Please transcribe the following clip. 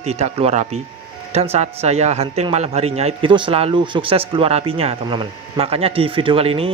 tidak keluar api. Dan saat saya hunting malam harinya itu selalu sukses keluar apinya teman-teman. Makanya di video kali ini